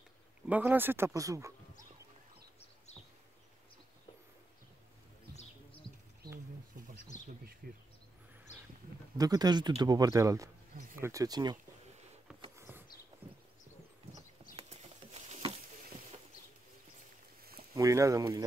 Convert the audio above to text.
Bagă lanseta pe sub. Sub, așa că se pe fir. Dă că te ajut eu de pe partea aia altă. Că ți-o țin eu. Mulinează, mulinează.